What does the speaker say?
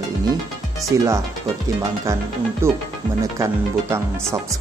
Ini, sila pertimbangkan untuk menekan butang subscribe.